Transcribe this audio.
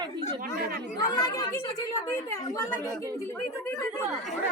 তোর লাগে কিনেছিল, দি দে, ওর লাগে কিনেছিল, দি দে, দি দে, দি দে।